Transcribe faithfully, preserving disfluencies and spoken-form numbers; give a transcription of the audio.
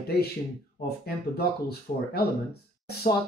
Citation of Empedocles' Four Elements, sought.